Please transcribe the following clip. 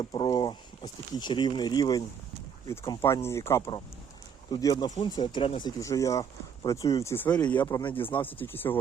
Про ось такий чарівний рівень від компанії Kapro. Тут є одна функція, реально, скільки вже я працюю в цій сфері, я про неї дізнався тільки сьогодні.